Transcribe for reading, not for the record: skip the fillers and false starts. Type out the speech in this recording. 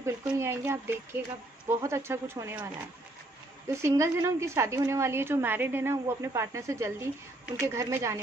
बिल्कुल नहीं आएंगे, आप देखिएगा बहुत अच्छा कुछ होने वाला है। जो सिंगल्स है ना उनकी शादी होने वाली है, जो मैरिड है ना वो अपने पार्टनर से जल्दी उनके घर में जाने।